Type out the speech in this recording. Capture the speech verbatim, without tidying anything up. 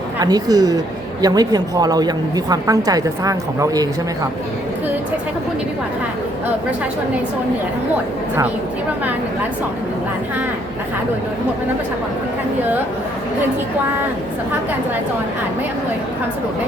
อันนี้คือยังไม่เพียงพอเรายังมีความตั้งใจจะสร้างของเราเองใช่ไหมครับ คือใช้ใช้คำพูดนี้ดีกว่าค่ะเอ่อประชาชนในโซนเหนือทั้งหมดจะมีอยู่ที่ประมาณหนึ่งล้านสองถึงหนึ่งล้านห้านะคะ โดยโดยทั้งหมดเพราะฉะนั้นประชากรค่อนข้างเยอะ พื้นที่กว้าง สภาพการจราจรอาจไม่อำนวยความสะดวกได้